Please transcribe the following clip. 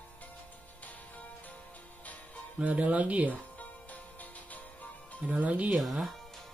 Nggak ada lagi ya? Ada lagi ya?